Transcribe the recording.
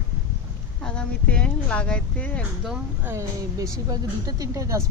আগামীতে লাগাইতে একদম বেশিরভাগ দুটো তিনটা গাছ।